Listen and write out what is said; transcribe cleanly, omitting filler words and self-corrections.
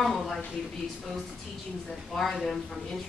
More likely to be exposed to teachings that bar them from entering.